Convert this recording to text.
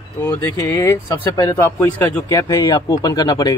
तो देखिए, ये सबसे पहले तो आपको इसका जो कैप है ये आपको ओपन करना पड़ेगा।